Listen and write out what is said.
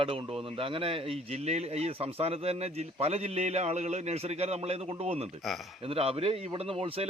കൊണ്ടുപോകുന്നുണ്ട്. അങ്ങനെ ഈ ജില്ലയിൽ, ഈ സംസ്ഥാനത്ത് തന്നെ പല ജില്ലയിലെ ആളുകൾ നഴ്സറിക്കാർ നമ്മളെ നിന്ന് കൊണ്ടുപോകുന്നുണ്ട്. എന്നിട്ട് അവർ ഇവിടുന്ന് ഹോൾസെയിൽ.